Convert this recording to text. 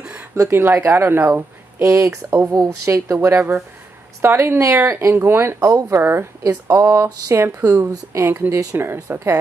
Looking like, I don't know, eggs, oval shaped or whatever. Starting there and going over is all shampoos and conditioners, okay?